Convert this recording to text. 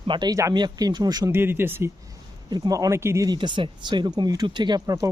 But এই যে আমি একটা ইনফরমেশন দিয়ে দিতেছি, এরকম অনেকেই দিয়ে দিতেছে। সো এরকম ইউটিউব থেকে আপনার।